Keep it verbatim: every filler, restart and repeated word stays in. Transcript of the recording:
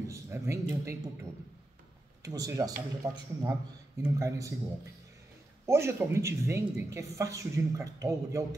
Né? Vendem o tempo todo. Que você já sabe, já está acostumado e não cai nesse golpe. Hoje, atualmente, vendem que é fácil de ir no cartório,